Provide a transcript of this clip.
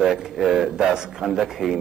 داسک، عندك هین.